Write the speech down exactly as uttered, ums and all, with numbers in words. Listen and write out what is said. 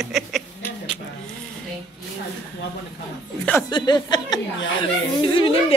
Thank you.